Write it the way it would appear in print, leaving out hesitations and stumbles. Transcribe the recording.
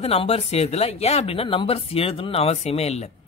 Numbers எழுதல. ஏன் அப்படின்னா நம்பர்ஸ் எழுதணும்னு அவசியமே இல்லை.